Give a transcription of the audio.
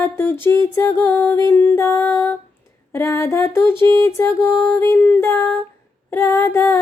तुझीच Govinda, Radha तुझीच Govinda, Radha.